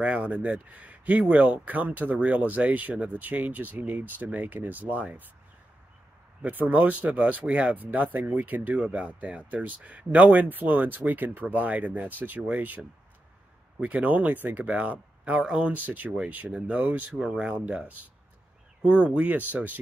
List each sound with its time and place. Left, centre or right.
0.0 s speech: right
6.4 s speech: right
15.4 s speech: centre
15.7 s speech: right
17.2 s speech: centre
17.6 s speech: right